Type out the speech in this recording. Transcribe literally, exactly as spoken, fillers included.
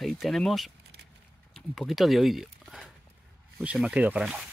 Ahí tenemos un poquito de oidio. Uy, se me ha caído grano.